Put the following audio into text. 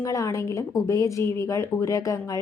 ആണെങ്കിലും ഉഭയജീവികൾ, ഉരഗങ്ങൾ,